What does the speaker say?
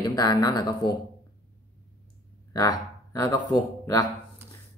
Chúng ta nó là góc vuông. Rồi, nó góc vuông, được không?